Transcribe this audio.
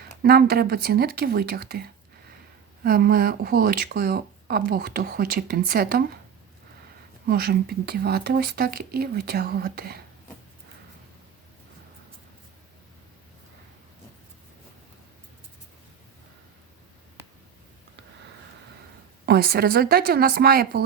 Нам треба ці нитки витягти. Ми голочкою або хто хоче пінцетом можемо піддівати ось так і витягувати. Ось, в результаті у нас має